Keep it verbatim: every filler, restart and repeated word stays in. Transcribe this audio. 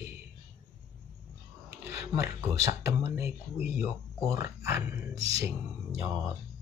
Mergo sak temene kuwi ya Quran sing nyata.